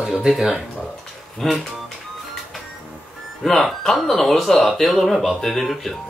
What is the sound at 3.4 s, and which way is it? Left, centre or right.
Speech, centre.